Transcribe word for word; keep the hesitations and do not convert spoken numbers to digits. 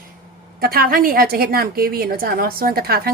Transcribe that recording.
กระทะทางนี้เอาจะเฮ็ดน้ำเกรวี่เนาะจ้าเนาะส่วนกระทะทาง